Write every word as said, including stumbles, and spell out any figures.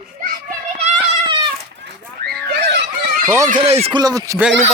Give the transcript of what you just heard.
সব ছেলে স্কুলে ব্যাগ।